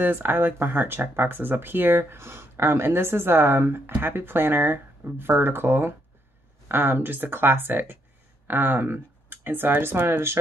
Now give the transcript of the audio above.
I like my heart check boxes up here. And this is Happy Planner Vertical, just a classic. And so I just wanted to show